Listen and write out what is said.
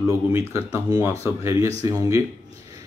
लोग? उम्मीद करता हूँ आप सब खैरियत से होंगे।